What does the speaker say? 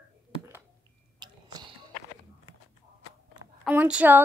I want y'all